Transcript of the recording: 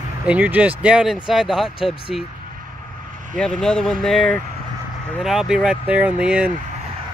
And you're just down inside the hot tub seat. You have another one there, and then I'll be right there on the end.